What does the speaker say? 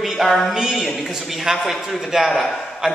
Be our median because it'll be halfway through the data. I'm